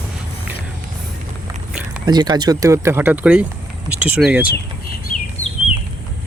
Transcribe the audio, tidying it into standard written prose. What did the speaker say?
আজকে কাজ করতে করতে হঠাৎ করেই বৃষ্টি শুরু হয়ে গেছে।